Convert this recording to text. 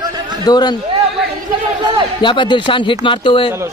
2 run. यहाँ पर Dilshan hit मारते हुए।